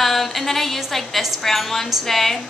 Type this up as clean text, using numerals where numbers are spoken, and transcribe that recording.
And then I used like this brown one today.